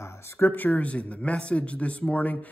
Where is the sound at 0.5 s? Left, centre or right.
Left.